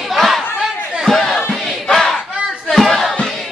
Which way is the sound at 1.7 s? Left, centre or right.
Centre.